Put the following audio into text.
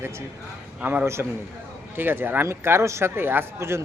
গেছি, আমার ওসব নেই, ঠিক আছে। আর আমি কারোর সাথে আজ পর্যন্ত।